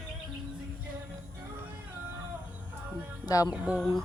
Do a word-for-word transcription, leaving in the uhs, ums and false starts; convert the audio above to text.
Damo bunga.